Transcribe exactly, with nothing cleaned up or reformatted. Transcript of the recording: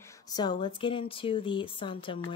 So let's get into the Santa Muerte.